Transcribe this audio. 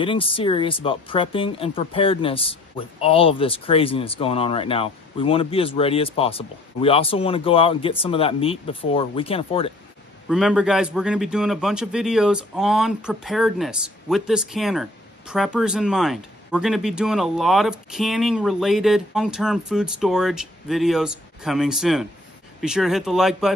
Getting serious about prepping and preparedness with all of this craziness going on right now. We want to be as ready as possible. We also want to go out and get some of that meat before we can't afford it. Remember guys, we're going to be doing a bunch of videos on preparedness with this canner, preppers in mind. We're going to be doing a lot of canning related long-term food storage videos coming soon. Be sure to hit the like button.